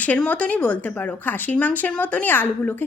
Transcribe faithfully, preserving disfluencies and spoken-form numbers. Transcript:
মতনই বলতে পারো, খাসির মাংসের মতনই আলুগুলোকে।